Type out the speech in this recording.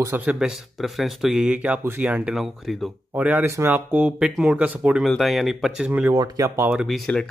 सबसे best preference तो यही है कि आप उसी एंटीना को खरीदो। और यार इसमें आपको पिट मोड का सपोर्ट मिलता है, यानी 25 मिलीवॉट की आप पावर भी सिलेक्ट।